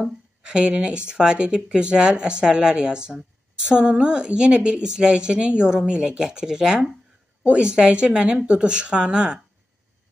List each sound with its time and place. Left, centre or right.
0.4 s speech: centre